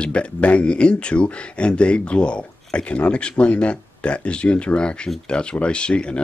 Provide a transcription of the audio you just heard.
banging into, and they glow. I cannot explain that. That is the interaction. That's what I see, and